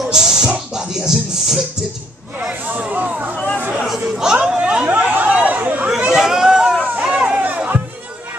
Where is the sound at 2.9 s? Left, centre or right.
Right.